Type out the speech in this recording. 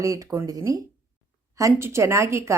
ಇಟ್ಕೊಂಡಿದ್ದೀನಿ. ಹಂಚು ಚೆನ್ನಾಗಿ.